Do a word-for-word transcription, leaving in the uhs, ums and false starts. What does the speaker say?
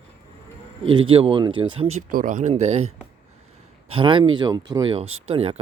일기예보는 지금 삼십 도라 하는데 바람이 좀 불어요. 습도는 약간.